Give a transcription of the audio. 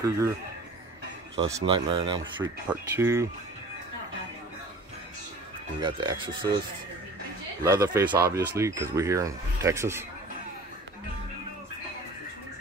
Krueger. So that's Nightmare on Elm Street Part 2. We got The Exorcist. Leatherface, obviously, because we're here in Texas.